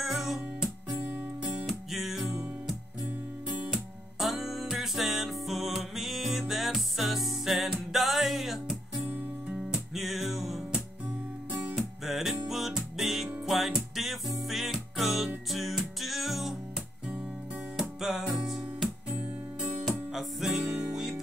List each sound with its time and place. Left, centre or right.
0.0 s music: centre
0.9 s music: centre
1.7 s music: centre
3.7 s music: centre
17.7 s music: centre